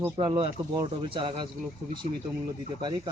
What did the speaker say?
ঝোপড়ালো এত বড় টবের চারা গাছগুলো খুবই সীমিত মূল্য দিতে পারি।